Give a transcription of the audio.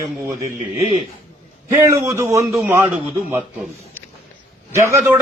ಎಂಬುವುದಿಲ್ಲಿ ಹೇಳುವುದು ಒಂದು, ಮಾಡುವುದು ಮತ್ತೊಂದು. ಜಗದೊಡ.